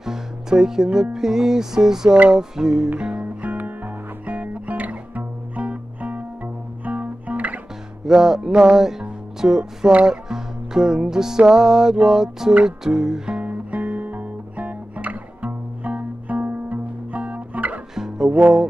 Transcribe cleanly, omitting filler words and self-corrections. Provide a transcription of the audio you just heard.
Taking the pieces of you. That night took flight, couldn't decide what to do. I won't.